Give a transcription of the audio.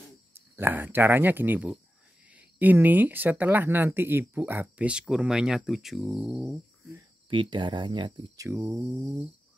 Nah, caranya gini, Bu. Ini setelah nanti Ibu habis kurmanya 7, bidaranya 7.